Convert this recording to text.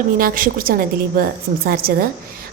മീനാക്ഷിയെക്കുറിച്ചാണ് ദിലീപ് സംസാരിച്ചത്.